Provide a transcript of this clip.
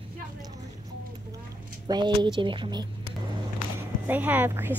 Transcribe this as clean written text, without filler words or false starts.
Way too big for me. They have